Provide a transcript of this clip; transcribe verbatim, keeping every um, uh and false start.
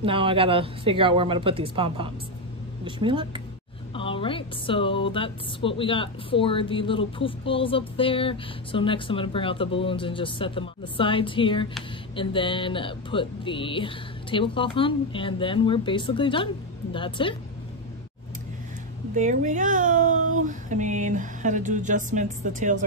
Now I gotta figure out where I'm gonna put these pom-poms. Wish me luck. All right, so that's what we got for the little poof balls up there. So next I'm gonna bring out the balloons and just set them on the sides here, and then put the tablecloth on, and then we're basically done. That's it. There we go. I mean, had to do adjustments. The tails are